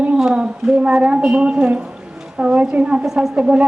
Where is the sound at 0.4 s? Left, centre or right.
Centre.